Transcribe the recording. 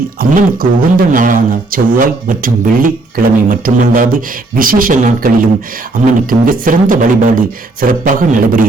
அம்மனுக்கு உகந்த நாளான செவ்வாய் மற்றும் வெள்ளி கிழமை மட்டுமல்லாது விசேஷ நாட்களிலும் அம்மனுக்கு மிக சிறந்த வழிபாடு சிறப்பாக நடைபெறுகிறது.